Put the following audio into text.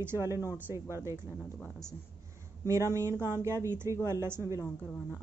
पीछे वाले नोट से एक बार देख लेना दोबारा से। मेरा मेन काम क्या है, V3 को LS में बिलोंग करवाना।